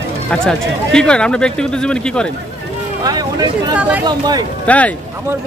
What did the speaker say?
আচ্ছা আচ্ছা, কি করেন আপনি ব্যক্তিগত জীবনে কি করেন? তাই?